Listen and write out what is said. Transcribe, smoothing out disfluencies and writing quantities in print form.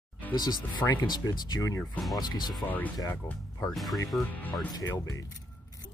This is the Frankenspitz Jr. from Muskie Safari Tackle, part creeper, part tailbait.